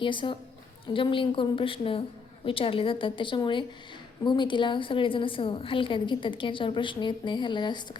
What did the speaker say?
की असं जम्बलिंग करून प्रश्न विचारले जातात. त्याच्यामुळे भूमितीला सगळेजण असं हलक्यात घेतात की ह्याच्यावर प्रश्न येत नाही, ह्याला जास्त.